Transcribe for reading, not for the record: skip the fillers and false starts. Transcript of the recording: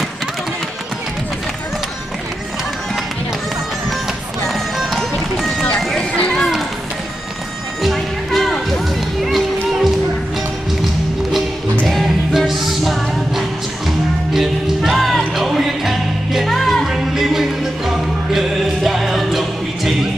Never smile at a crocodile. No, you can't get friendly with a crocodile. Don't be taken.